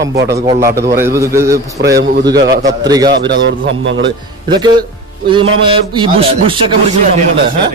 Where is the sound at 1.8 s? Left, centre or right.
Right.